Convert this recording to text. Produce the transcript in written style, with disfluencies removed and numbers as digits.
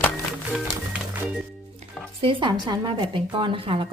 ซื้อ3ชั้นมาแบบเป็นก้อนนะคะแล้ว